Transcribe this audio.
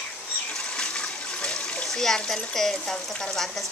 सुइया आर देलकै तब तकर बाद 10।